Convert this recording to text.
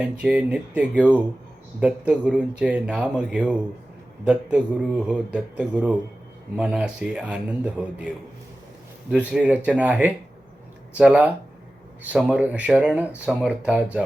त्यांचे नित्य घेऊ, दत्तगुरूंचे नाम घेऊ, दत्तगुरू हो दत्तगुरू, मनासी आनंद हो देऊ. दुसरी रचना आहे चला शरण समर्था जाऊ.